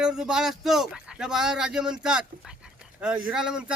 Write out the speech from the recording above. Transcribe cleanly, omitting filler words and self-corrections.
जो बाळ असतो त्या बाळा राजे म्हणतात, हिराला म्हणतात.